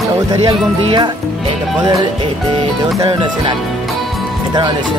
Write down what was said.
Me gustaría algún día poder debutar en un escenario. Entrar en un escenario.